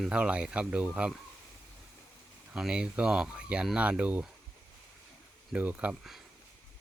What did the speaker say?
เท่าไหร่ครับดูครับ ทางนี้ก็ขยันหน้าดู ดูครับ